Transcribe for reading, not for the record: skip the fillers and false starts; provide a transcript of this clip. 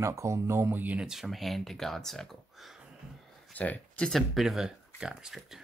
Not call normal units from hand to guard circle. So just a bit of a guard restrict.